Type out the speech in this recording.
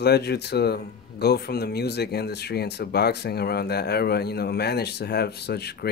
Led you to go from the music industry into boxing around that era and, you know, manage to have such great